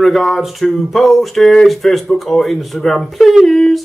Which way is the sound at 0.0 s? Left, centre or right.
Centre.